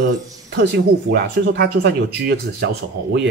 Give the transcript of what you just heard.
特性护符啦，所以说它就算有 GX 的小丑吼，我也。